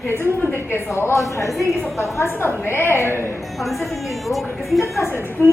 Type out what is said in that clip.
대중분들께서 잘생기셨다고 하시던데 네. 박 셰프님도 그렇게 생각하시는지.